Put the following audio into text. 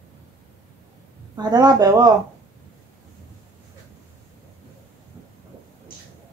Guarda-label, ó.